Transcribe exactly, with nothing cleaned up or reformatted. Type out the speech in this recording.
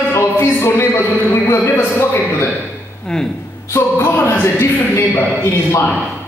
Our physical neighbors, we, we, we have never spoken to them. So God has a different neighbor in his mind.